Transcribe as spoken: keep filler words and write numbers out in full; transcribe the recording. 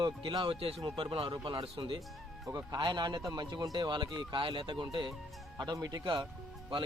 Kilo వచ్చేసి ముప్పై రూపాయలు నలభై రూపాయలు నడుస్తుంది. ఒక కాయ నాణ్యత మంచిగా ఉంటే వాళ్ళకి, కాయ లేతగా ఉంటే ఆటోమేటిక్గా వాళ్ళకి.